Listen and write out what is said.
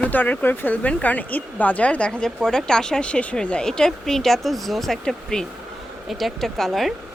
দ্রুত অর্ডার করে ফেলবেন, কারণ ঈদ বাজার দেখা যায় প্রোডাক্ট আসা শেষ হয়ে যায়। এটার প্রিন্ট এত জোস একটা প্রিন্ট, এটা একটা কালার।